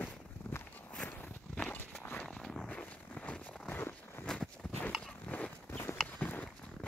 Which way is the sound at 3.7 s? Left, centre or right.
Left.